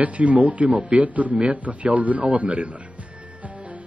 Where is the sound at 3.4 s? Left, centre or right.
Right.